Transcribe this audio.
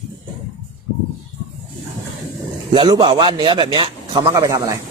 แล้วรู้เปล่าว่าเนื้อแบบเนี้ยเขามักจะไปทำอะไร?